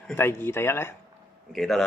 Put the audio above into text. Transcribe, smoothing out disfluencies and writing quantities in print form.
第二、第一咧？唔記得啦。